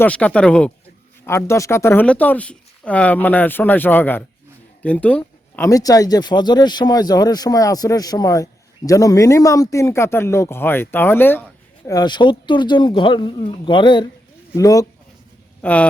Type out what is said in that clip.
10 কাতার হোক, 8-10 কাতার হলে তো আর মানে সোনায় সোহাগার। কিন্তু আমি চাই যে ফজরের সময়, জহরের সময়, আসরের সময় যেন মিনিমাম 3 কাতার লোক হয়, তাহলে 70 জন ঘরের লোক।